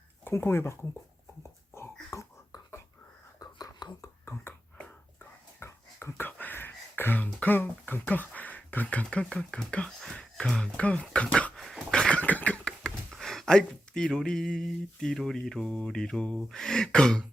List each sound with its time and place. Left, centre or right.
0.3 s speech: left
2.1 s beatboxing: left
3.4 s whispering: left
4.8 s whispering: centre
5.5 s dog: left
6.4 s a sound: left
7.4 s speech: left
11.6 s dog: centre
11.9 s a sound: centre
12.2 s a sound: left
13.1 s speech: centre